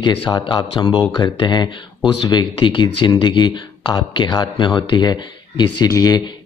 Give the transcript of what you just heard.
के साथ आप संभोग करते हैं उस व्यक्ति की ज़िंदगी आपके हाथ में होती है। इसीलिए।